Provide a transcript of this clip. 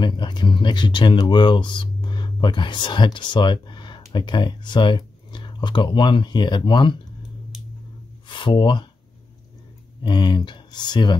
I can actually turn the whorls by going side to side. Okay, so I've got one here at 1, 4, and 7.